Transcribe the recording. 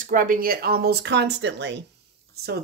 Scrubbing it almost constantly. So